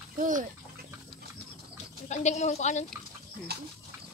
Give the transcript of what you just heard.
Good. Kanding mo kung ano.